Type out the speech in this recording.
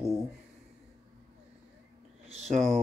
So.